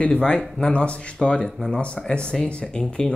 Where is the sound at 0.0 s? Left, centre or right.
Left.